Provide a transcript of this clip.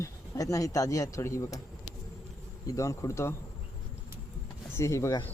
आहेत ना, ही ताजी आहेत थोडी. ही बघा, ही दोन खुडतो अशी. ही बघा.